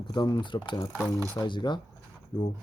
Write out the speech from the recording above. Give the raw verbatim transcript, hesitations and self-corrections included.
부담스럽지 않았던 사이즈가 요.